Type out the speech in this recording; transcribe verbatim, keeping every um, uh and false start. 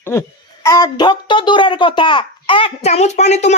এক ঢোক তো দূরের কথা, এক চামচ পানি তোমার।